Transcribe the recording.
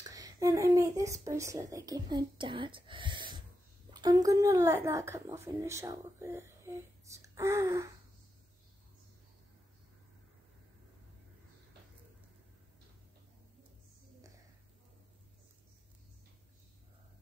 And I made this bracelet that I gave my dad. I'm gonna let that come off in the shower because it hurts. Ah.